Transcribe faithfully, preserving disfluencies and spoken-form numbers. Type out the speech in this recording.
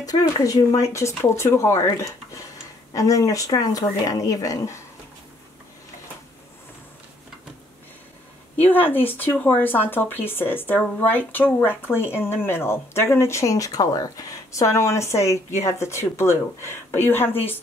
Through, because you might just pull too hard and then your strands will be uneven. You have these two horizontal pieces. They're right directly in the middle. They're gonna change color. So I don't wanna say you have the two blue, but you have these